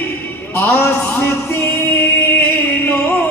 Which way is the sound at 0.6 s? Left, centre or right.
Left.